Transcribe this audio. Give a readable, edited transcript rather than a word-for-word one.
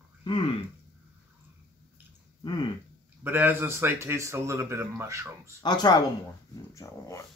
But it has a slight taste, a little bit of mushrooms. I'll try one more. Try one more.